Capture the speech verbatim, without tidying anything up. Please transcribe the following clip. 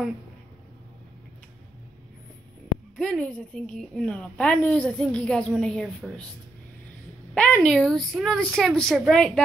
Good news, I think you, no, no, bad news, I think you guys want to hear first. Bad news, you know this championship, right? That